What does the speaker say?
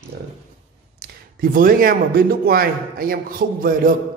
Thì với anh em ở bên nước ngoài, anh em không về được.